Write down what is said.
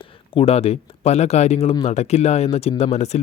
കൂടാതെ പല കാര്യങ്ങളും നടക്കില്ല എന്ന ചിന്ത മനസ്സിൽ.